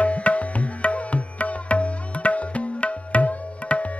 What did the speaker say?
(no speech)